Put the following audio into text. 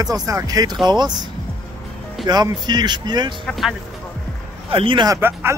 Jetzt aus der Arcade raus. Wir haben viel gespielt. Ich habe alles gewonnen. Aline hat bei